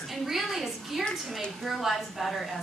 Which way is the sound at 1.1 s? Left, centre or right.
Centre.